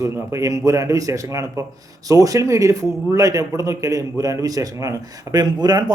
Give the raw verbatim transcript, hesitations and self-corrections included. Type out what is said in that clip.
വരുന്നു. അപ്പോൾ എമ്പുരാന്റെ വിശേഷങ്ങളാണ് ഇപ്പോൾ സോഷ്യൽ മീഡിയയിൽ ഫുള്ളായിട്ട് എവിടെ നോക്കിയാലും എമ്പുരാന്റെ വിശേഷങ്ങളാണ്. അപ്പോൾ എമ്പുരാൻ.